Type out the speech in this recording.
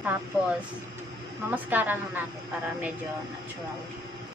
Tapos, mamaskara lang natin para medyo natural.